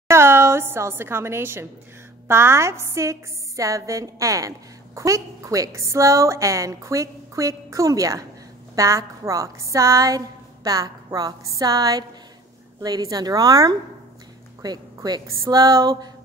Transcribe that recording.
Go, salsa combination. 5, 6, 7, and quick, quick, slow, and quick, quick, cumbia. Back, rock, side, back, rock, side. Ladies under arm. Quick, quick, slow.